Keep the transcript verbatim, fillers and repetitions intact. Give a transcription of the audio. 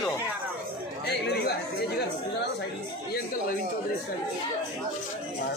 ये अंकल रवींद्र चौधरी इसका।